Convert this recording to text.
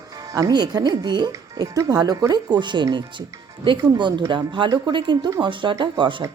আমি এখানে দিয়ে একটু ভালো করে কষিয়ে নিচ্ছি। দেখুন বন্ধুরা, ভালো করে কিন্তু মশলাটা কষাতে।